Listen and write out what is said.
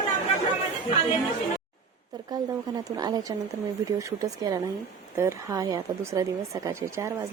तर काल दवाखान्यातून आल्याच्या नंतर मी व्हिडिओ शूटच केला नाही. तर हा आहे आता दुसरा दिवस, सकाळचे 4 वाजले.